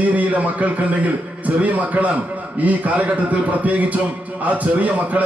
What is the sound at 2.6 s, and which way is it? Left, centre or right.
A man's voice, right.